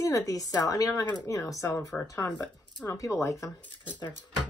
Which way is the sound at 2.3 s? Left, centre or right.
Left.